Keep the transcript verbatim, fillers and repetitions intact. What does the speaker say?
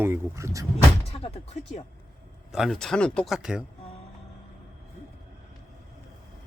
이고 그렇죠. 이 차가 더 크지요? 아니요, 차는 똑같아요. 아.